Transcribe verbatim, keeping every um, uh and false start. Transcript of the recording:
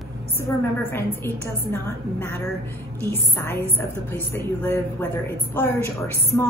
So remember, friends, it does not matter the size of the place that you live, whether it's large or small.